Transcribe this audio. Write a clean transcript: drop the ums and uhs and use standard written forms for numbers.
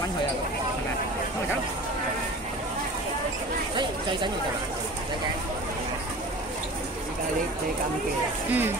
揾佢啊，係咪啊？咁咪得咯。所以最緊要就冷靜，唔使驚。而家你咁嘅。嗯。